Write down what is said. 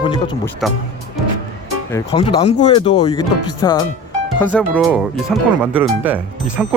보니까 좀 멋있다. 예, 광주 남구에도 이게 또 비슷한 컨셉으로 이 상권을 만들었는데 이 상권.